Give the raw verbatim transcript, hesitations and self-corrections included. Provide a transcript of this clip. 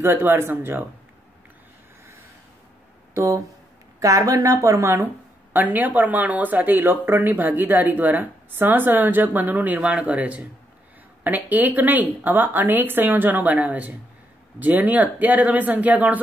વિગતવાર સમજાવો. તો કાર્બનના પરમાણુ અન્ય પરમાણુઓ સાથે ઇલેક્ટ્રોનની ભાગીદારી દ્વારા સહસંયોજક બંધનું નિર્માણ કરે છે અને એક નહીં, આવા અનેક સંયોજનો બનાવે છે, જેની અત્યારે તમે સંખ્યા ગણશો.